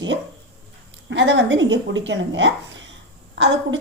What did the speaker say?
அதை வந்து நீங்கள் குடிக்கணுங்க. அதை.